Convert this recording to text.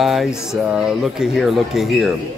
Guys, looky here, looky here.